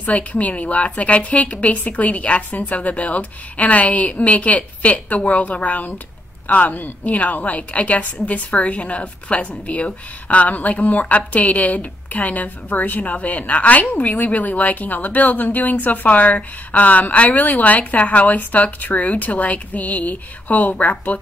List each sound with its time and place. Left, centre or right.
0.0 s a woman's voice: left